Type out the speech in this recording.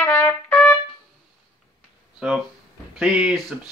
So please subscribe.